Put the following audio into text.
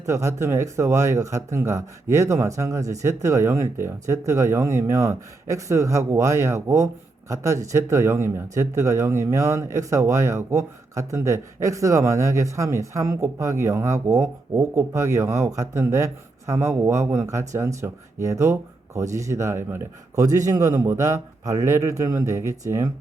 Z가 같으면 X와 Y가 같은가? 얘도 마찬가지. Z가 0일 때요. Z가 0이면 X하고 Y하고 같아지. Z가 0이면 X하고 Y하고 같은데 X가 만약에 3이 3 곱하기 0하고 5 곱하기 0하고 같은데 3하고 5하고는 같지 않죠. 얘도 거짓이다 이 말이야. 거짓인 거는 뭐다? 반례를 들면 되겠지.